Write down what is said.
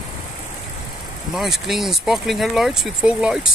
Nice clean sparkling headlights with fog lights.